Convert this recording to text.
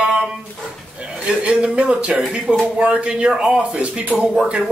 in the military, people who work in your office, people who work in